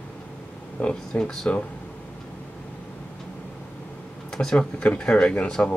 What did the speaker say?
I don't think so. Let's see if I can compare it against other